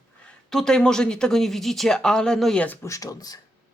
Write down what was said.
Tutaj może tego nie widzicie, ale no jest błyszczący.